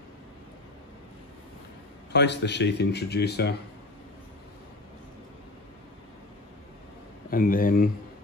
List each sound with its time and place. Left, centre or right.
2.1 s speech: left
7.2 s speech: left